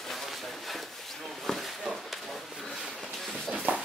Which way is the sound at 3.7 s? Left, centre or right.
Right.